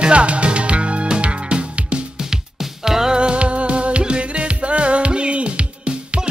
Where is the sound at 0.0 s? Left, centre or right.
Right.